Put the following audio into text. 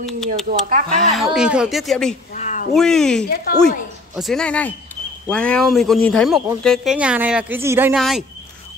Nhiều rùa các bạn ơi. Đi thôi, tiếp tiếp đi. Wow, ui, ui, ở dưới này này. Wow, mình còn nhìn thấy một cái nhà này là cái gì đây này?